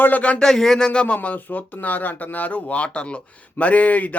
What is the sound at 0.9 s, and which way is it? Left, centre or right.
Speech, left.